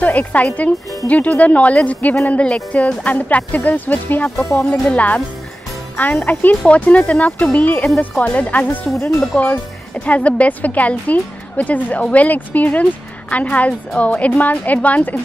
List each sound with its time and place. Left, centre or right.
0.0 s a woman's voice: centre
4.4 s speech: left
4.6 s speech: centre
6.2 s a woman's voice: left